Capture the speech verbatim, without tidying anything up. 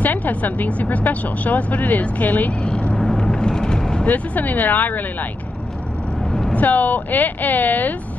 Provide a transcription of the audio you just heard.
Sent us something super special. Show us what it is, Kaylee. This is something that I really like. So it is